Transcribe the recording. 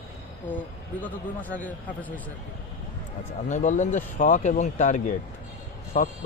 ও বিগত 2 মাস আগে হাফেজ হয়েছে আর কি। আচ্ছা, আপনি বললেন যে শখ এবং টার্গেট, শখ।